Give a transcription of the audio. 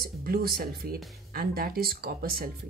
Blue sulfate, and that is copper sulfate.